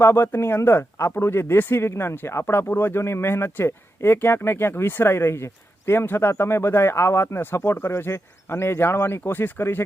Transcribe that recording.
બાબતની અંદર આપણું જે દેશી વિજ્ઞાન છે, આપણા પૂર્વજોની મહેનત છે, એ ક્યાંક ને ક્યાંક વિસરાઈ રહી છે. તેમ છતાં તમે બધાએ આ વાતને સપોર્ટ કર્યો છે અને એ જાણવાની કોશિશ કરી છે.